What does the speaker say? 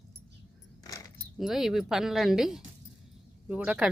ఇంకా ఇవి పండ్లండి, ఇవి కూడా కట్.